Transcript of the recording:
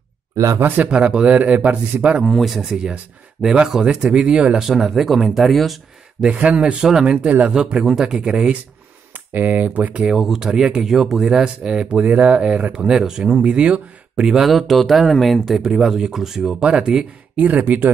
Las bases para poder participar muy sencillas. Debajo de este vídeo, en las zonas de comentarios, dejadme solamente las dos preguntas que queréis, pues que os gustaría que yo pudiera responderos en un vídeo privado, totalmente privado y exclusivo para ti. Y repito,